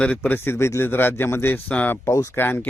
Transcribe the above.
परिस्थिती बघितली तर राज्यामध्ये पाऊस काय आणखी.